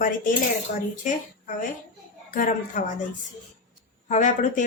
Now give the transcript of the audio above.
ફરી તેલ એડ કર્યું છે. હવે ગરમ થવા દઈશું. હવે આપણું તેલ.